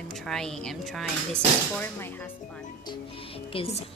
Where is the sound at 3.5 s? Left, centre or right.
Left.